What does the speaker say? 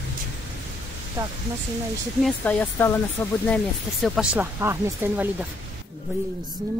Так, машина ищет место, а я стала на свободное место. Все, пошла. А, место инвалидов. Блин, снимаю.